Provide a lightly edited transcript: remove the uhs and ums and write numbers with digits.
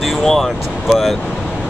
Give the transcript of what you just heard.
You want, but.